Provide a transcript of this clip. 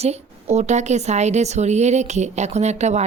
ওটাকে সাইডে সরিয়ে রেখে এখন একটা।